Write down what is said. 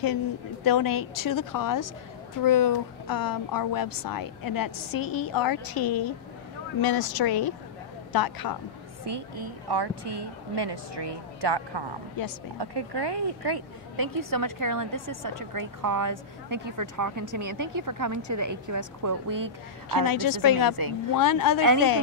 Can donate to the cause through our website, and that's certministry.com. certministry.com. Yes, ma'am. Okay, great, great. Thank you so much, Carolyn. This is such a great cause. Thank you for talking to me, and thank you for coming to the AQS Quilt Week. Can I just bring up one other thing?